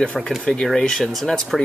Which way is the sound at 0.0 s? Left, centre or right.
Centre.